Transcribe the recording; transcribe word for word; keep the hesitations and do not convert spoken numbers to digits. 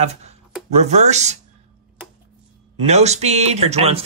Reverse, no speed, runs.